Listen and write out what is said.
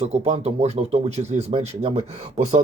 Окупантом можна в тому числі зменшеннями посад.